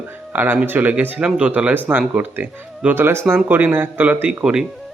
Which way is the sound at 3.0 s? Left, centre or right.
Right.